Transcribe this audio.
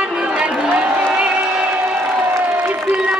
नहीं है। इस्लाम।